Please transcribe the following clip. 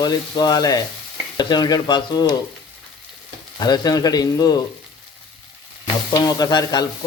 గోలించుకోవాలి. అర చెంచాడు పసుపు, అర చెంచాడు ఇంగు, మొత్తం ఒకసారి కలుపుకో.